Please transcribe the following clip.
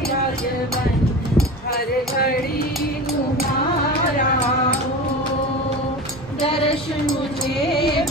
भगवन हर घड़ी तुम्हारा हो, दर्श मुझे।